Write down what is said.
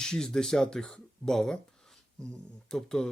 6 бала. Тобто